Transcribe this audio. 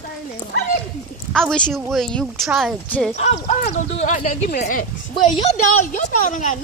I wish you would. You tried to. I'm not gonna do it right now. Give me an X. But your dog don't got.